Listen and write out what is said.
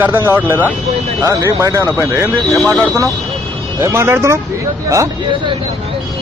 అర్థం కావట్లేదా? నీకు మైండ్ ఏమైనా పోయిందా? ఏంది, ఏం మాట్లాడుతున్నావు? ఏం మాట్లాడుతున్నావు? ఆ?